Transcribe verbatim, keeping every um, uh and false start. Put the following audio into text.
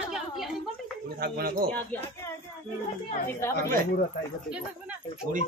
থাকবো না গো।